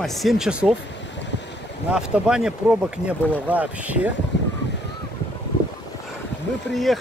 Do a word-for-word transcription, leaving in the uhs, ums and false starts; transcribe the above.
семь часов. На автобане пробок не было вообще. Мы приехали.